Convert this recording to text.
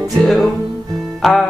Do I?